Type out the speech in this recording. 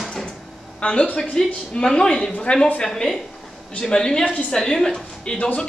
Un autre clic, maintenant il est vraiment fermé, j'ai ma lumière qui s'allume et dans aucun